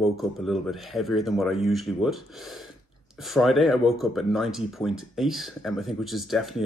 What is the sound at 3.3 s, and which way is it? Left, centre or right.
Speech, centre.